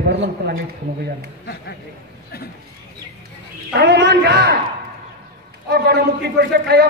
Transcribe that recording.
Debbarma twlangwi phunugwi ano. Tamo mankha? O Gonomukti Porishod khai o